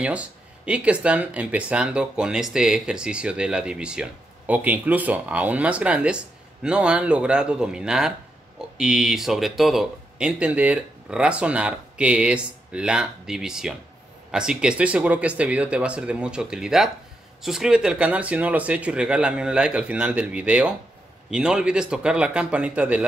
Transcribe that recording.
Y que están empezando con este ejercicio de la división, o que incluso aún más grandes no han logrado dominar y sobre todo entender, razonar qué es la división. Así que estoy seguro que este video te va a ser de mucha utilidad. Suscríbete al canal si no lo has hecho y regálame un like al final del video. Y no olvides tocar la campanita de la